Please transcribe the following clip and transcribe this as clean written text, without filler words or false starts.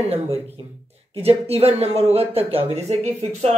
Number की, कि जब इवन नंबर होगा तब क्या होगा। जैसे कि फिक्सर।